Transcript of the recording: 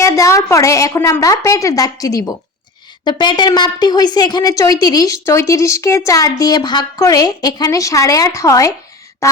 দেওয়ার পরে এখন আমরা পেটের দাগটি দিব। তো পেটের মাপটি হয়েছে এখানে 34, 34কে 4 দিয়ে ভাগ করে এখানে 8.5 হয়। তো